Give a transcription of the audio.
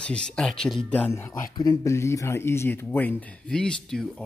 This is actually done. I couldn't believe how easy it went. These two are